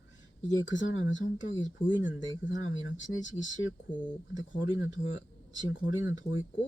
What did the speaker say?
이게 그 사람의 성격이 보이는데 그 사람이랑 친해지기 싫고 근데 거리는 더 지금 거리는 더 있고.